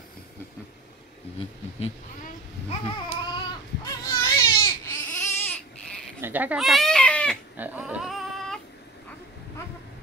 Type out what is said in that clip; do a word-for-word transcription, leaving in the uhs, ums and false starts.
Dạ, dạ, dạ.